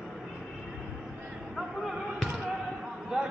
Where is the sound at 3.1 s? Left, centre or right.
Centre.